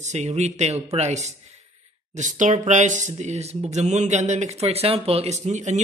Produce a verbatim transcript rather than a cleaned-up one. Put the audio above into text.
Say retail price. The store price is of the Moon Gundam, for example, is a new.